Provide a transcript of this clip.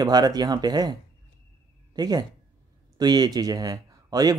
भारत यहाँ पे है, ठीक है। तो ये चीज़ें हैं। और ये।